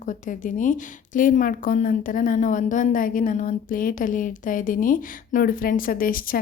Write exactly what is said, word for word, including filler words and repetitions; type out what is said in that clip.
ಮಾಡ್ಕೋತಾ ಇದ್ದೀನಿ. ಕ್ಲೀನ್ ಮಾಡ್ಕೊಂಡ ನಂತರ ನಾನು ಒಂದೊಂದಾಗಿ ನಾನು ಒಂದು ಪ್ಲೇಟಲ್ಲಿ ಇಡ್ತಾ ಇದ್ದೀನಿ. ನೋಡಿ ಫ್ರೆಂಡ್ಸ್, ಅದು ಎಷ್ಟು.